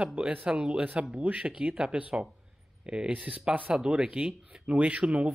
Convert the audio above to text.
Essa bucha aqui, tá, pessoal? Esse espaçador aqui no eixo novo.